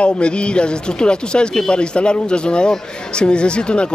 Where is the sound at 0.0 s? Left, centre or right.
Left.